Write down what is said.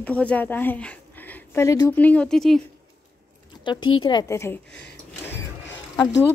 बहुत ज़्यादा है। पहले धूप नहीं होती थी तो ठीक रहते थे, अब धूप।